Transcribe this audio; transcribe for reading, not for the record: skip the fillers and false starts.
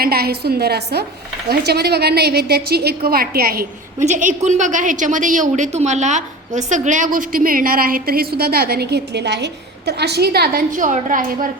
आहे सुंदर असं. ह्याच्यामध्ये बघा नैवेद्याची एक वाटी आहे. म्हणजे एकूण बघा ह्याच्यामध्ये एवढे तुम्हाला सगळ्या गोष्टी मिळणार आहेत. तर हे सुद्धा दादाने घेतलेलं आहे. तर अशी ही दादांची ऑर्डर आहे बरं.